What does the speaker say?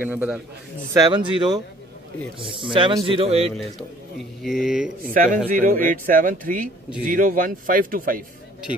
मैं बता 70 708 तो ये 7087301525। ठीक।